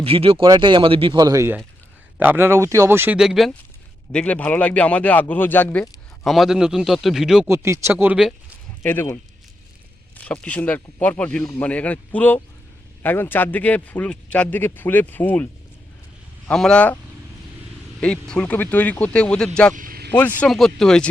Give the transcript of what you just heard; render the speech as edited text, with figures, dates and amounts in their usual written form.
Video করাটাই আমাদের বিফল হয়ে যায়। তা আপনারা অতি অবশ্যই দেখবেন, দেখলে ভালো লাগবে, আমাদের আগ্রহ জাগবে, আমাদের নতুন তত্ত্ব ভিডিও করতে ইচ্ছা করবে। এই দেখুন সব কি সুন্দর পরপর ভিড়, মানে এখানে পুরো একদম চারদিকে ফুল, চারদিকে ফুলে ফুল। আমরা এই ফুলকপি তৈরি করতে ওদের যা পরিশ্রম করতে হয়েছে।